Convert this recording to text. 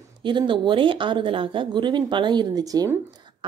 இருந்த ஒரே ஆறுதலாக குருவின் பலம் இருந்துச்சு.